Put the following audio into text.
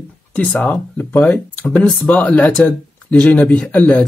9 ال paille. بالنسبة للعتاد اللي جينا به.